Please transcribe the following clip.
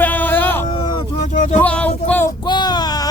야야야! 좋아, 좋아, 좋아. 와, 오빠, 오빠!